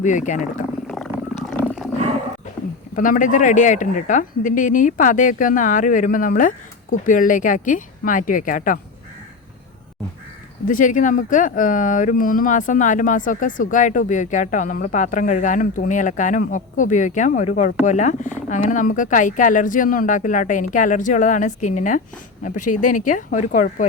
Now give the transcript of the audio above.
ഉപയോഗിക്കാനെടുക്കാം. അപ്പോൾ നമ്മുടെ ഇത് റെഡി ആയിട്ടുണ്ട് കേട്ടോ. ഇതിന്റെ ഇനി ഈ പതയൊക്കെ ഒന്ന് ആറി വരുമ്പോൾ നമ്മൾ കുപ്പികളിലേക്കാക്കി മാറ്റി വെക്കാം കേട്ടോ. ഇത് ശരിക്കും നമുക്ക് ഒരു 3 മാസം 4 മാസമൊക്കെ സുഖമായിട്ട് ഉപയോഗിക്കാം കേട്ടോ. നമ്മൾ പാത്രം കഴുകാനും തുണി അലക്കാനും ഒക്കെ ഉപയോഗിക്കാം, ഒരു കുഴപ്പമില്ല. അങ്ങനെ നമുക്ക് കൈക്ക് അലർജിയൊന്നും ഉണ്ടാക്കില്ല കേട്ടോ. എനിക്ക് അലർജി ഉള്ളതാണ് സ്കിന്നിന്, പക്ഷേ ഇതെനിക്ക് ഒരു കുഴപ്പമില്ല.